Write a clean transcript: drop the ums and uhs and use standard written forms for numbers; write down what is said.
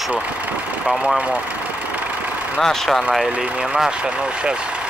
По-моему, наша она или не наша. Ну, сейчас.